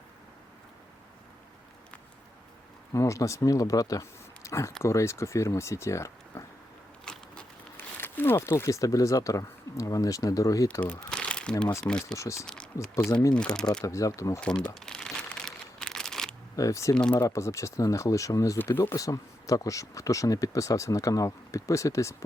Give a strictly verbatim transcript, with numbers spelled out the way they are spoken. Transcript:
Можна сміло брати корейську фірму C T R. Ну, а втулки стабілізатора, вони ж недорогі, то нема смислу щось по замінниках брати, взяв тому Honda. Е, Всі номера по запчастинах лише внизу під описом. Також, хто ще не підписався на канал, підписуйтесь.